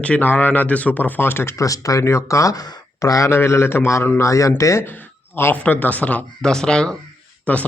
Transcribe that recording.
నుంచి Narayanadri super fast express train యొక్క ప్రయాణ వేళలు అయితే మారనున్నాయి. అంటే ఆఫ్టర్ దసరా.